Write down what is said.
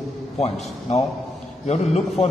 Points. Now we have to look for